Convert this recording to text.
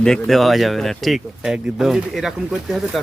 দেখতে পাওয়া যাবে না, ঠিক একদম। যদি এরকম করতে হবে।